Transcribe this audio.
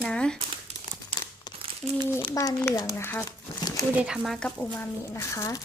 นะ มีบานเหลืองนะคะกูเดทามะกับอูมามินะคะ